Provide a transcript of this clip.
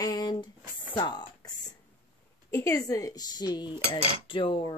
And socks. Isn't she adorable?